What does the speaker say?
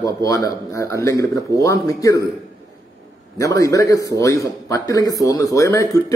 പോകാൻ അല്ലെങ്കിൽ പിന്നെ പോകാൻ നിൽക്കരുത്. ഞാൻ പറഞ്ഞ ഇവരൊക്കെ സ്വയം പറ്റില്ലെങ്കിൽ സ്വയമേ ക്വിറ്റ്.